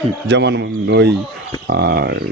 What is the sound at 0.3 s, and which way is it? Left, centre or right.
Speech, right.